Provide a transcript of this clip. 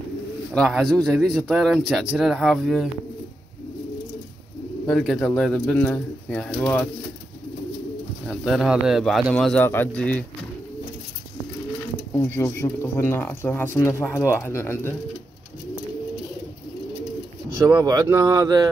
راح ازوج هذيك الطيرة مشعشرة الحافية، بلكت الله يذبلنا يا حلوات. الطير هذا بعده ما زاق عندي، ونشوف شو قطفنا، حصلنا فحل واحد من عنده. شباب وعندنا هذا.